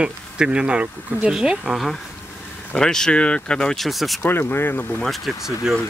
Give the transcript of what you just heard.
Ты мне на руку. Держи. Ага. Раньше, когда учился в школе, мы на бумажке это все делали.